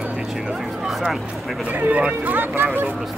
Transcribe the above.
Otići na zimski san, nego da budu aktivni, naprave dobru.